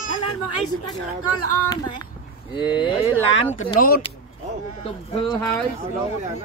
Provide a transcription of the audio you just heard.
ឡានមកឯងស្ទឹកក៏ល្អម៉េច អេឡានកណូតទុំធ្វើហើយកណូត។